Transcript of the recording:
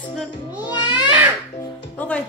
Okay.